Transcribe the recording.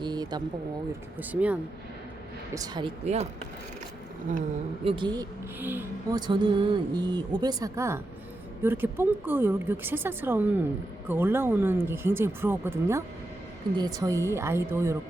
이 남봉옥 이렇게 보시면 잘 있고요. 여기 저는 이 오베사가 이렇게 뽕크 이렇게 새싹처럼 올라오는 게 굉장히 부러웠거든요. 근데 저희 아이도 이렇게.